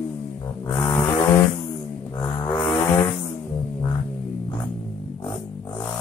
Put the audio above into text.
(no speech)